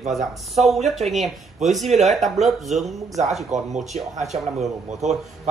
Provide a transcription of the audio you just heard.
Và giảm sâu nhất cho anh em với JBL S8 Plus dưới mức giá chỉ còn 1.250.000 một thôi.